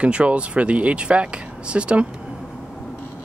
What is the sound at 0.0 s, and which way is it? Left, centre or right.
Speech, centre.